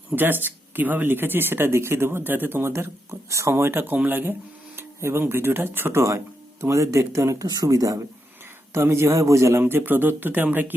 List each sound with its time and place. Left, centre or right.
0.2 s speech: right
3.5 s speech: right
4.8 s speech: right
6.0 s speech: right
8.7 s speech: right